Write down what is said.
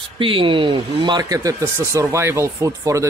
Being marketed as a survival food for the